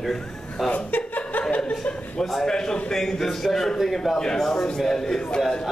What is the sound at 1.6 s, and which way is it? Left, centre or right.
Chuckle, centre.